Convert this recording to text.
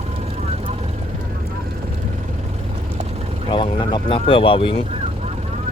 ระวังนะนบนะเพื่อว่าวิ่ง